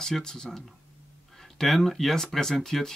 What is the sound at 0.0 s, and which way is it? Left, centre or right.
Speech, centre.